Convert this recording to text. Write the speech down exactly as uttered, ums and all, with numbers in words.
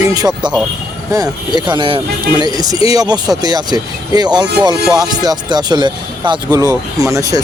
তিন সপ্তাহ, হ্যাঁ, এখানে মানে এই অবস্থাতেই আছে। এই অল্প অল্প আস্তে আস্তে আসলে কাজগুলো মানে শেষ।